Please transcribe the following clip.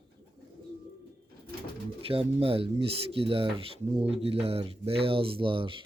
Mükemmel miskiler, nugiler, beyazlar.